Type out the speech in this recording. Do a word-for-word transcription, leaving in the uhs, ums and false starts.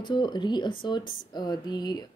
Also reasserts uh, the